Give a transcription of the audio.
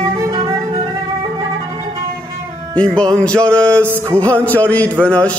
Իմ բանջարս քու հանճարիդ վնաս։